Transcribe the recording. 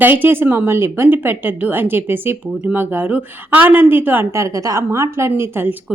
దయచేసి మమ్మల్ని ఇబ్బంది పెట్టద్దు అని చెప్పేసి పూర్ణిమ గారు ఆనందితో అంటారు కదా. ఆ మాటలన్నీ తలుచుకుంటూ.